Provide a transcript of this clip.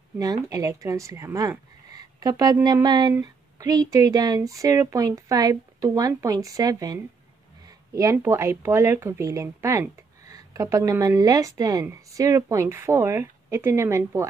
ng electrons lamang. Kapag naman greater than 0.5 to 1.7, yan po ay polar covalent bond. Kapag naman less than 0.4, ito naman po